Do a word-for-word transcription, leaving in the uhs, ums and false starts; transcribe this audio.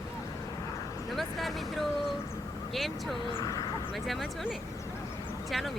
નમસ્કાર મિત્રો, કેમ છો? મજામાં છો ને? ચાલો.